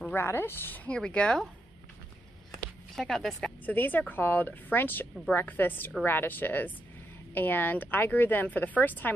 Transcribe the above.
Radish, here we go. Check out this guy. So these are called French breakfast radishes, and I grew them for the first time.